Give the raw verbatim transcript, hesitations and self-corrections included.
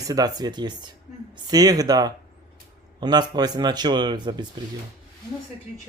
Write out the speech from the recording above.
Всегда свет есть. Всегда. У нас по восемнадцать чего за беспредел? У нас отличие.